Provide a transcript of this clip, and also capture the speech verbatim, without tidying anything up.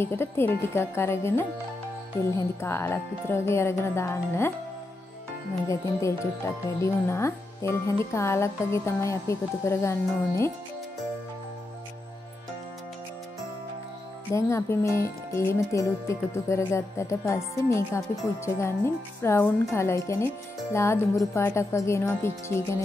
ඒකට තෙල් ටිකක් අරගෙන තෙල් හැඳි කාලක් විතර වගේ අරගෙන දාන්න. මගේ අතින් තෙල් චුට්ටක් වැඩි වුණා. තෙල් හැඳි කාලක් වගේ තමයි අපි එකතු කරගන්න ඕනේ. දැන් අපි මේ එහෙම තෙලුත් එකතු කරගත්තට පස්සේ මේක අපි පුච්චගන්නේ බ්‍රවුන් කලර්, ඒ කියන්නේ ලා දුඹුරු පාටක් වගේ එනවා පිච්චීගෙන.